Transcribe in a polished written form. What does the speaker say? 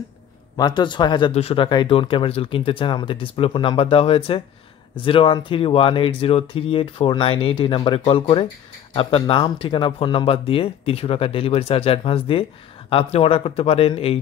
মাত্র 6200 টাকায় drone camera যদি কিনতে চান, আমাদের ডিসপ্লে উপর নাম্বার দেওয়া হয়েছে 01318038498। এই নাম্বারে কল করে আপনার নাম, ঠিকানা, ফোন নাম্বার দিয়ে 300 টাকা delivery charge advance দিয়ে আপনি অর্ডার করতে পারেন এই।